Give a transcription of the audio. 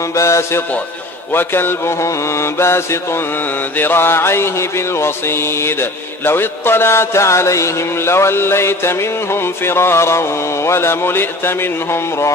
باسط ذراعيه بالوصيد. لو اطلعت عليهم لوليت منهم فرارا ولملئت منهم.